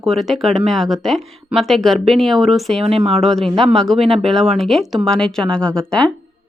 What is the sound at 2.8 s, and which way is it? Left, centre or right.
Speech, right.